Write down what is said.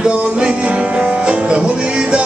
On me, the holy.